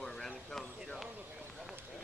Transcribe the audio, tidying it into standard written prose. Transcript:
Around the cone, let's go.